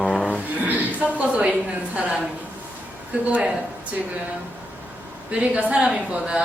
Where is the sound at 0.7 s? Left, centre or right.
Right.